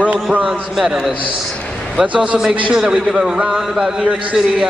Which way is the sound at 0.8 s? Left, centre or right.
Centre.